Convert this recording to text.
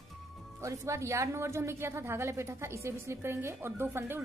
और इसके बाद यार्न ओवर जो हमने किया था, धागा लपेटा था, इसे भी स्लिप करेंगे और 2 फंदे।